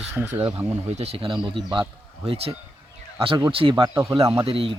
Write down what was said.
সমস্ত জায়গায় ভাঙন হয়েছে, সেখানে নদীর বাঁধ হয়েছে। আশা করছি এই বাঁধটা হলে আমাদের এই